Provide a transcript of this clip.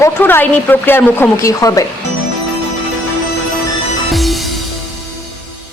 কঠোর আইনি প্রক্রিয়ার মুখোমুখি হবে।